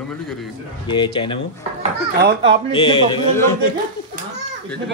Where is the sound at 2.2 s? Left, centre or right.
Right.